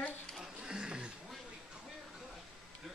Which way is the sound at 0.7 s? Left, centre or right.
Right.